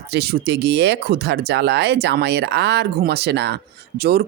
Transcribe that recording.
রাত্রে শুতে গিয়ে ক্ষুধার জ্বালায় জামাইয়ের আর ঘুম আসে না। জোর।